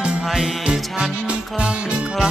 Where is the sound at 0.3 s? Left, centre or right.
Centre.